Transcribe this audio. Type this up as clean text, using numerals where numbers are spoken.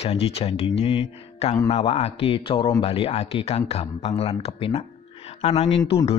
Janji-janjine kang nawakake cara mbalekake kang gampang lan kepenak, ananging tundha.